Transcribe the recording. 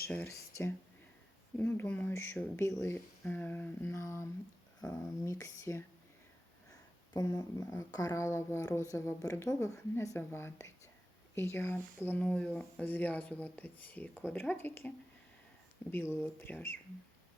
Шерсті. Ну, думаю, що білий на міксі коралово-розово-бордових не завадить. І я планую зв'язувати ці квадратики білою пряжею.